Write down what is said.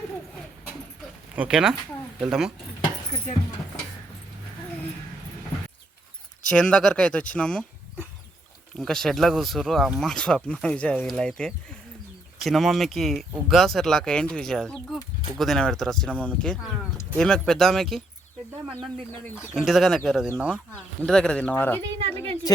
ఓకేనా, వెళ్దామా? చేను దగ్గరకు అయితే వచ్చినాము. ఇంకా షెడ్లో కూర్చుర్రు అమ్మ, స్వప్న, విజయ వీళ్ళైతే. చిన్న మమ్మీకి ఉగ్గా సెర్లాక ఏంటి విజయ? ఉగ్గు తినబెడతారా చిన్న మమ్మీకి? ఏమే పెద్ద ఆమెకి? పెద్ద అన్నం తిన్నది. ఇంటి దగ్గర తిన్నావా? ఇంటి దగ్గర తిన్నావారా?